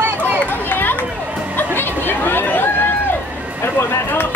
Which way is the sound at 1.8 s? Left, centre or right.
Left.